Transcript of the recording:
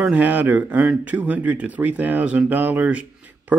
Learn how to earn $200 to $3,000 per